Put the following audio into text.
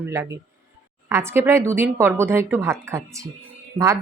লাগে। আজকে প্রায় দুদিন পর বোধহয় একটু ভাত খাচ্ছি। ভাত।